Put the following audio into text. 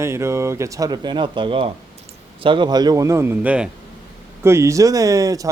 이렇게 차를 빼놨다가 작업하려고 넣었는데 그 이전에.